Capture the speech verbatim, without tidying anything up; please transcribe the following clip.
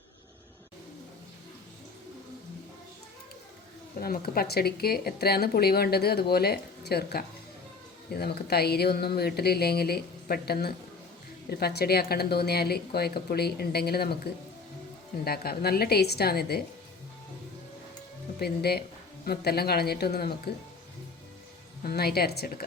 അപ്പോൾ നമുക്ക് പച്ചടിക്ക് എത്രയാണ് പുളി വേണ്ടത് അതുപോലെ ചേർക്കാം. ഇത് നമുക്ക് തൈര് ഒന്നും വീട്ടിലില്ലെങ്കിൽ പെട്ടെന്ന് ഒരു പച്ചടി ആക്കണം തോന്നിയാൽ കോയക്കപ്പുളി ഉണ്ടെങ്കിൽ നമുക്ക് ഉണ്ടാക്കാം. നല്ല ടേസ്റ്റാണിത്. അപ്പോൾ ഇതിന്റെ മൊത്തെല്ലാം കളഞ്ഞിട്ടൊന്ന് നമുക്ക് നന്നായിട്ട് അരച്ചെടുക്കാം.